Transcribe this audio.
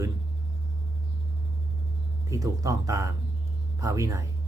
น ที่ถูกต้องตาม พระวินัย